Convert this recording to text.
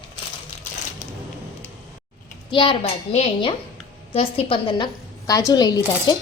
ત્યારબાદ મેં અહીંયા 10થી 15 નગ કાજુ લઈ લીધા છે.